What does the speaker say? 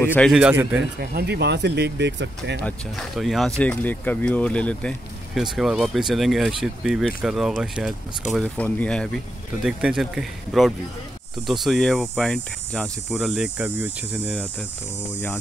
Side से जा सकते हैं। हाँ जी, वहाँ से लेक देख सकते हैं। अच्छा, तो यहाँ से एक लेक का व्यू और ले लेते हैं, फिर उसके बाद वापस चलेंगे। हर्षित भी वेट कर रहा होगा शायद, उसका वजह फ़ोन नहीं आया अभी, तो देखते हैं चल के ब्रॉड व्यू। तो दोस्तों ये है वो पॉइंट जहाँ से पूरा लेक का व्यू अच्छे से नजर आता है। तो यहाँ।